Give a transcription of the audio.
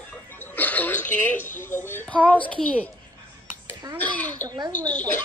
Whose kid? Paul's kid. My name is Lulu.